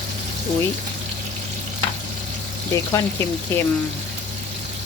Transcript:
อุ๊ย เบคอนเค็มๆ